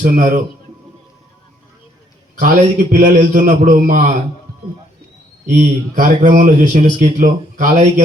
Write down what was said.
ఉన్నారు. కాలేజీకి పిల్లలు వెళ్తున్నప్పుడు మా ఈ కార్యక్రమంలో చూసిన స్కిట్లో కాలేజీకి.